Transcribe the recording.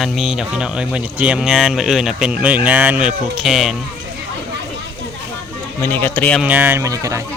ນມີดอกพี่น้องเอ้ย มื้อนี้เตรียมงาน มื้ออื่นน่ะเป็นมื้องาน มื้อผูกแขน มื้อนี้ก็เตรียมงาน มื้อนี้ก็ได้